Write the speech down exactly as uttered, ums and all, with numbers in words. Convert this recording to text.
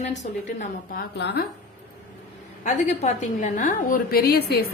என்னன்னு சொல்லிட்டு நம்ம பார்க்கலாம். அதுக்கு பார்த்தீங்கன்னா ஒரு பெரிய சைஸ்.